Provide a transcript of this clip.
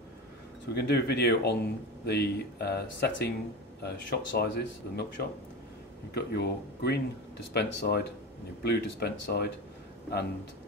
So we're going to do a video on the setting shot sizes of the Milkshot. You've got your green dispense side and your blue dispense side, and